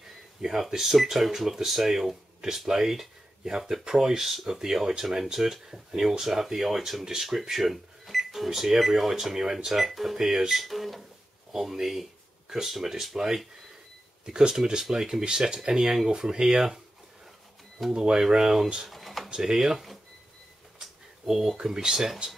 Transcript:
You have the subtotal of the sale displayed, you have the price of the item entered, and you also have the item description. So we see every item you enter appears on the customer display. The customer display can be set at any angle from here all the way around to here, or can be set